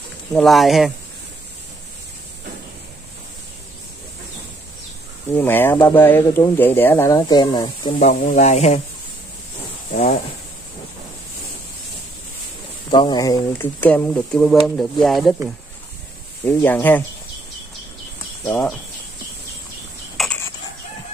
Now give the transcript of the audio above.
Nó lai ha. Như mẹ ba b cô chú anh chị đẻ là nó kem nè, kem bông con lai ha. Đó. Con này thì kem cũng được, kia ba b cũng được, dai đít nè, dữ dằn ha. Đó.